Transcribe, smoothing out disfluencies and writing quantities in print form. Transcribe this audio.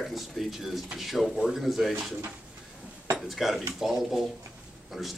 Speech is to show organization. It's got to be followable, understandable.